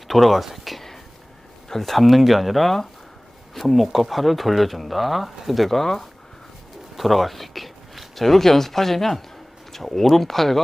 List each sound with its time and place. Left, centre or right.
0.1 s speech: centre
1.7 s speech: centre
5.8 s speech: centre
6.9 s speech: centre